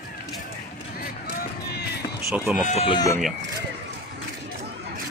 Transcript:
الشاطئ مفتوح للجميع.